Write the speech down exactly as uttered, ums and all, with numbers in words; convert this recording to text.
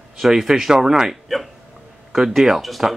So you fished overnight? Yep. Good deal. Just